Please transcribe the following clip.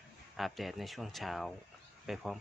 อาบแดดในช่วงเช้าไปพร้อม